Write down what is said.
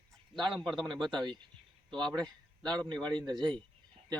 દાડમ પણ તમને બતાવી. તો આપણે દાડમની વાડી અંદર જઈ. ત્યાં.